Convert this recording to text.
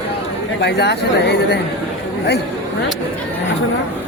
ভাই যা আসে তাই, এই যে দেখেন, এই।